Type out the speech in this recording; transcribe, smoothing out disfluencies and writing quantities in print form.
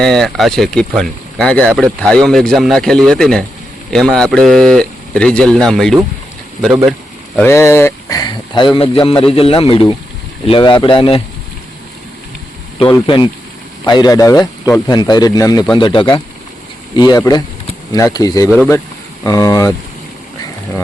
આ છે કિફન, કારણ કે આપણે થાયોમ એક્ઝામ નાખેલી હતી ને, એમાં આપણે રિઝલ્ટ ના મળ્યું, બરોબર. હવે થાયોમ એક્ઝામમાં રિઝલ્ટ ના મળ્યું એટલે હવે આપણે આને ટોલફેન પાયરેડ આવે, ટોલફેન પાયરેડ નામની 15% એ આપણે નાખી છે, બરોબર.